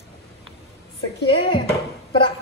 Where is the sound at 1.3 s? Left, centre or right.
Left.